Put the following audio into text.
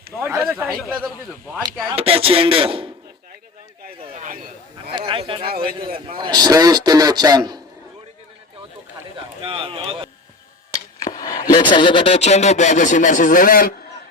चेंडू श्रेष्ठ लोचन. लेग साईडच्या चेंडू बॉल सीमारेषे जवळ.